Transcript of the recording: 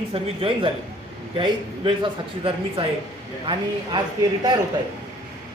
Service join झाले, त्याही वेळचा साक्षीदार मीच आहे आणि आज ते रिटायर होत आहे.